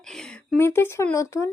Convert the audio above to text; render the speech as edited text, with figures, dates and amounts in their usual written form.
মেতেছ নতুন।